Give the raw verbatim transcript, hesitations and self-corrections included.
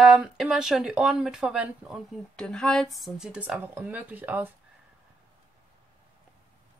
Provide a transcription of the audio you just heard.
Ähm, immer schön die Ohren mitverwenden und den Hals, sonst sieht es einfach unmöglich aus.